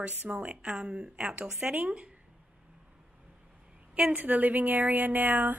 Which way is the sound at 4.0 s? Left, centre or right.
Right.